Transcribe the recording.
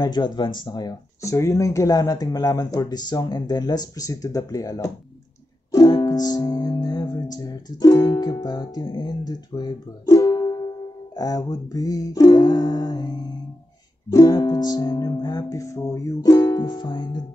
Medyo advanced na kayo. So yun lang yung kailangan nating malaman for this song, and then let's proceed to the play along. I could say I never dare to think about you in that way, but I would be lying. And I pretend I'm happy for you. You find a